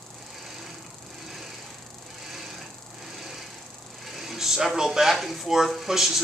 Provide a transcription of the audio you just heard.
Do several back and forth pushes